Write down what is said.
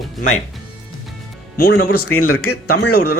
9. மூணு நம்பரும் ஸ்க்ரீனில் இருக்குது. தமிழில் ஒரு தடவை.